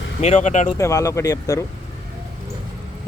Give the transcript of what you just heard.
మీరు ఒకటి అడిగితే వాళ్ళు ఒకటి చెప్తారు.